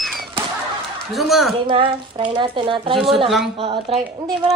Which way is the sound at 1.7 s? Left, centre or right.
Centre.